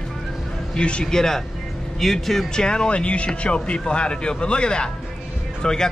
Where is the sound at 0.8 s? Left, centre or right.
Left.